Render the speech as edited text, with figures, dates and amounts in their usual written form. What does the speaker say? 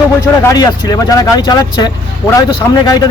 বলছে ওরা গাড়ি আসছিল, এবার যারা গাড়ি চালাচ্ছে ওরা হয়তো সামনে গাড়িটা।